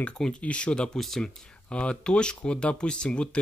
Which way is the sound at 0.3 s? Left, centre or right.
Left.